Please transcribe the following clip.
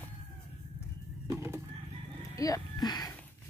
Yeah.